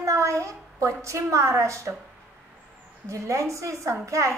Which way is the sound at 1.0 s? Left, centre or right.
Right.